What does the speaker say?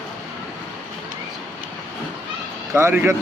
కార్యకర్త.